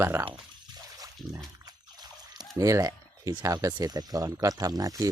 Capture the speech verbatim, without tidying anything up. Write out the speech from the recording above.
ว่าเรา นะ นี่แหละคือชาวเกษตรกรก็ทำหน้าที่